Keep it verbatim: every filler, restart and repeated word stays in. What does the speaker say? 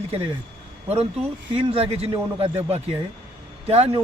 केलेले आहेत, परंतु तीन जागेची निवडणूक अद्याप बाकी आहे. त्या निवडणूक.